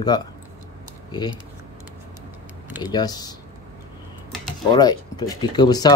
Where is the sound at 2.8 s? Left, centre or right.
Centre.